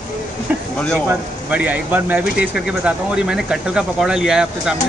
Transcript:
बढ़िया, एक बार मैं भी टेस्ट करके बताता हूँ। और ये मैंने कटहल का पकौड़ा लिया है आपके सामने।